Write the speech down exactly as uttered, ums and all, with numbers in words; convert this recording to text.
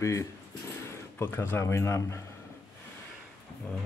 Pokazały nam.